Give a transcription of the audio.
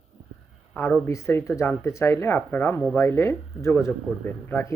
আরও বিস্তারিত জানতে চাইলে আপনারা মোবাইলে যোগাযোগ করবেন। রাখি।